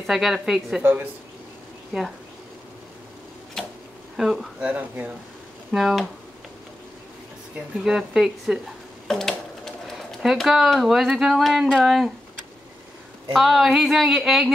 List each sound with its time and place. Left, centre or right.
0.0 s speech: centre
3.6 s a sound: centre
4.2 s speech: centre
4.6 s speech: right
5.7 s speech: centre
7.8 s speech: centre
9.0 s a sound: centre
10.2 s speech: centre
13.3 s speech: centre